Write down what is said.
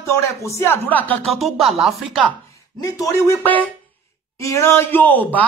Tọrẹ kò sí àdúrà kankan tó gbà láfíríkà, nítorí wípé ìran Yorùbá.